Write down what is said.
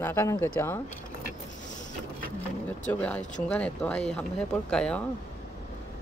나가는 거죠. 이쪽에 아이 중간에 또 아이 한번 해볼까요?